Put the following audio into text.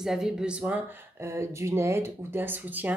Vous avez besoin d'une aide ou d'un soutien.